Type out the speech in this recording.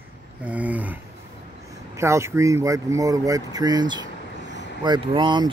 Cowl screen, wiper motor, wiper trans, wiper arms.